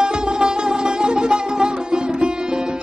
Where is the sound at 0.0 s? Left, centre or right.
Right.